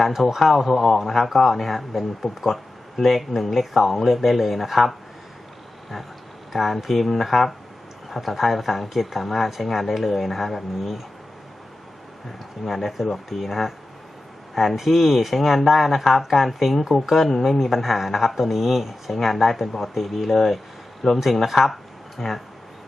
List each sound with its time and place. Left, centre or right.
0.0 s speech: centre
6.5 s speech: centre
12.6 s speech: centre